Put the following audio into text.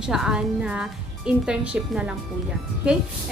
Dyan na internship na lang po yan. Okay?